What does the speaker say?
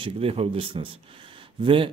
Şekilde yapabilirsiniz. Ve